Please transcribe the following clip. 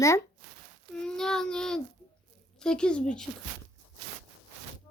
Yani 8,5.